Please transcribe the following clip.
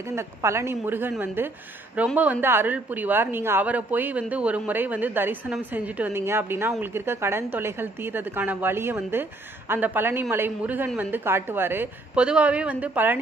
இந்த பழனி முருகன் வந்து ரொம்ப வந்து அருள் புரிவார். நீங்கள் அவரை போய் வந்து ஒரு முறை வந்து தரிசனம் செஞ்சுட்டு வந்தீங்க அப்படின்னா உங்களுக்கு இருக்க கடன் தொல்லைகள் தீர்றதுக்கான வழியை வந்து அந்த பழனிமலை முருகன் வந்து காட்டுவார். பொதுவாகவே வந்து பழனி.